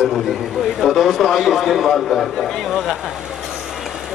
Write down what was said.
जरूरी है। तो दोस्तों आइए इस्तकबाल करें।